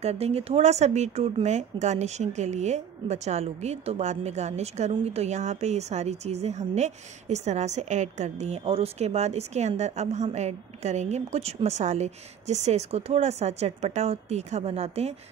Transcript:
कर देंगे। थोड़ा सा बीटरूट मैं गार्निशिंग के लिए बचा लूँगी, तो बाद में गार्निश करूँगी। तो यहाँ पे ये सारी चीज़ें हमने इस तरह से ऐड कर दी हैं। और उसके बाद इसके अंदर अब हम ऐड करेंगे कुछ मसाले, जिससे इसको थोड़ा सा चटपटा और तीखा बनाते हैं।